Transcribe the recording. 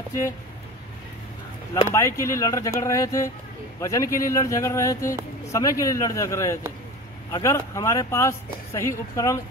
बच्चे लंबाई के लिए लड़ झगड़ रहे थे, वजन के लिए लड़ झगड़ रहे थे, समय के लिए लड़ झगड़ रहे थे। अगर हमारे पास सही उपकरण।